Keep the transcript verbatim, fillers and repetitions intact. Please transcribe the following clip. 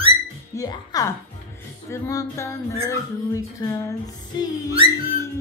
Ja, det er om der er noget, du ikke tør sige.